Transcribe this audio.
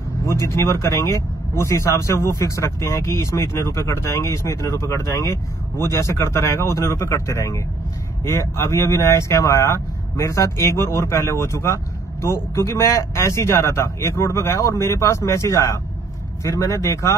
वो जितनी बार करेंगे उस हिसाब से वो फिक्स रखते हैं कि इसमें इतने रुपए कट जाएंगे, इसमें इतने रुपए कट जाएंगे। वो जैसे करता रहेगा उतने रुपए कटते रहेंगे। ये अभी अभी नया स्कैम आया मेरे साथ, एक बार और पहले हो चुका। तो क्योंकि मैं ऐसे ही जा रहा था, एक रोड पे गया और मेरे पास मैसेज आया, फिर मैंने देखा।